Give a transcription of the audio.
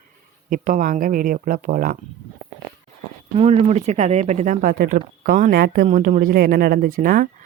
இப்போ வாங்க வீடியோக்குள்ளே போகலாம். மூன்று முடிச்ச கதையை பற்றி தான் பார்த்துட்ருக்கோம். நேற்று மூன்று முடிச்சில் என்ன நடந்துச்சுன்னா,